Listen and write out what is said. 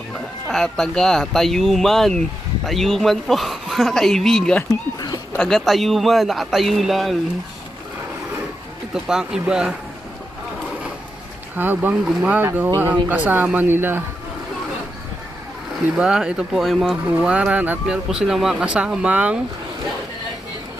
Ah, taga Tayuman. Tayuman po, mga kaibigan. Taga Tayuman, nakatayo lang. Ito pa ang iba. Habang gumagawa ang kasama nila. 'Di ba? Ito po ay mga huwaran at meron po silang mga kasamang.